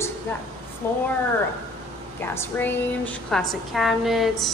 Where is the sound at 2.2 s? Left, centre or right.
Centre.